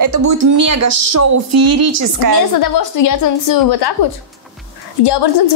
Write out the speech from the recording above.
Это будет мега-шоу феерическое. Вместо того, что я танцую вот так вот, я буду танцевать.